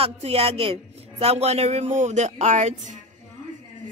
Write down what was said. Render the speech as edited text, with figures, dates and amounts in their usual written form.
Back to you again. So I'm going to remove the heart.